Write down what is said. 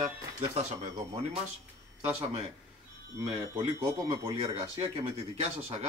Δεν φτάσαμε εδώ μόνοι μας. Φτάσαμε με πολύ κόπο, με πολλή εργασία και με τη δικιά σας αγάπη.